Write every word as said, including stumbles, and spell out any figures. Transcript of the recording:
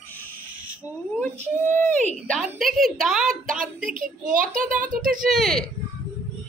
সুচি, দাঁত দেখি, দাঁত দাঁত দেখি, কত দাঁত উঠেছে।